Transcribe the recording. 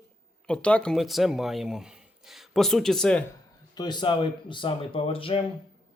Отак ми це маємо. По суті, це той самий, самий PowerGem.